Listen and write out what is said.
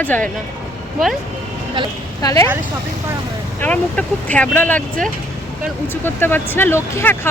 যায় না বল। তাহলে শপিং করা হয়। আমার মুখটা খুব থ্যাবড়া লাগছে, কারণ উঁচু করতে পারছি না। লক্ষ্মী, হ্যাঁ।